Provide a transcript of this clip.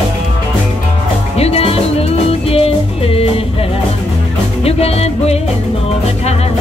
You gotta lose, yeah. You can't win all the time.